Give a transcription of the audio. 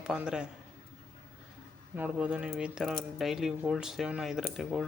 ಅಂದರೆ ನೋಡ್ಬೋದು ನೀವು ಈ ಥರ ಡೈಲಿ ಗೋಲ್ಡ್ ಸೇವ್ನ ಇದರಲ್ಲಿ ಗೋಲ್ಡ್.